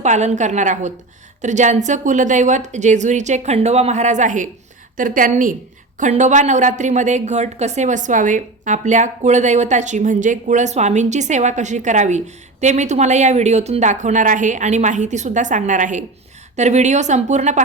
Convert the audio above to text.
पालन करणार आहोत. तर ज्यांचं कुलदैवत जेजुरीचे खंडोबा महाराज आहे, तर त्यांनी खंडोबा नवरात्रीमध्ये घट कसे बसवावे, आपल्या कुळदैवताची म्हणजे कुळस्वामींची सेवा कशी करावी, ते मी तुम्हाला या व्हिडिओतून दाखवणार आहे आणि माहितीसुद्धा सांगणार आहे. तर व्हिडिओ संपूर्ण पहा.